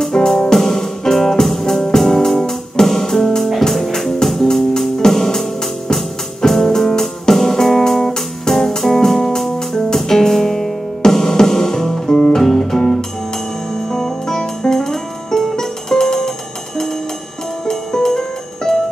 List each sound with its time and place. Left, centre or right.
0.0 s music: centre
17.6 s music: centre